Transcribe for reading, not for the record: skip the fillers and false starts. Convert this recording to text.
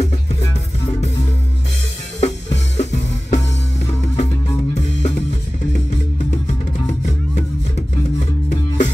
(no speech)